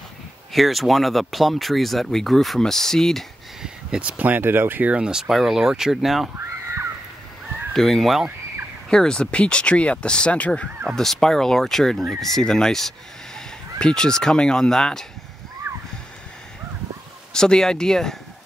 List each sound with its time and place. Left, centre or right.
0.5 s speech: centre
3.6 s speech: centre
4.2 s speech: right; by 6.3 s centre
7.7 s speech: centre
15.7 s splash: right
17.3 s speech: centre